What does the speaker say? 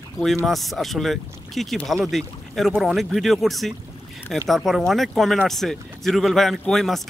কই মাছ আসলে কি কি ভালো দিক, এর উপর অনেক ভিডিও করছি। তারপরে অনেক কমেন্ট আসছে যে রুবেল ভাই আমি কই মাছ।